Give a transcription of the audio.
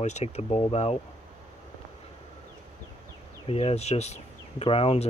Always take the bulb out. But yeah, it's just grounds.